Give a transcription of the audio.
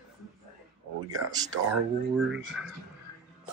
Oh, we got Star Wars.